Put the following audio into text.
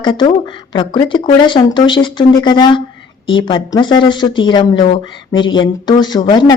రాకతో ప్రకృతి కూడా సంతోషిస్తుంది కదా. ఈ పద్మసరస్సు తీరంలో మీరు ఎంతో సువర్ణ